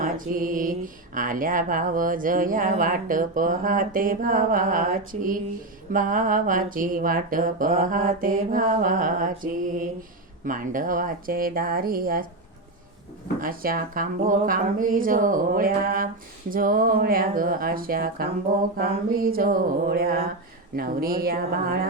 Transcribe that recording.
आल्या भाव जया वाट पहाते भावाची, भावाची वाट पहाते भावाची. मांडवाचे दारी अशा खांबो खांबी झोळ्या झोळ्या ग, अशा खांबो खांबी झोळ्या. नवरिया बाळा.